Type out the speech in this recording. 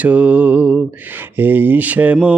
এই শ্যাম।